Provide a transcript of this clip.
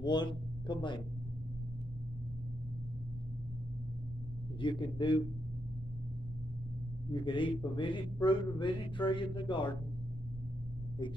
One command. You can eat from any fruit of any tree in the garden,